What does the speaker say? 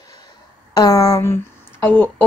I will